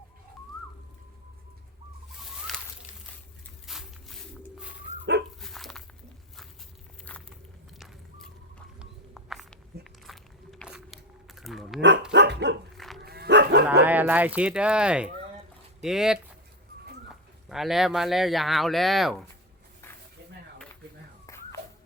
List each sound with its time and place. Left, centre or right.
2.5 s a sound: centre
3.7 s a sound: centre
5.4 s dog: centre
7.1 s biting: centre
7.8 s walk: centre
9.8 s biting: centre
12.1 s dog: right
12.7 s dog: centre
13.0 s dog: right
13.8 s speech: centre
21.2 s dog: centre